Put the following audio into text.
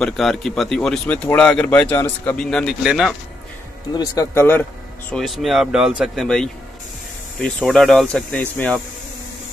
प्रकार की पत्ती। और इसमें थोड़ा अगर बाय चांस कभी ना निकले ना, मतलब इसका कलर, सो इसमें आप डाल सकते हैं भाई, तो ये सोडा डाल सकते हैं इसमें आप।